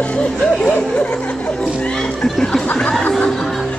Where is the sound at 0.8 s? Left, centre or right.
Left.